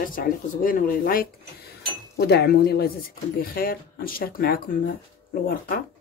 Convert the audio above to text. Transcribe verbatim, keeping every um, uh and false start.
تعليق زوين ولا like ودعموني، الله يجازيكم بخير. غنشارك معكم الورقة.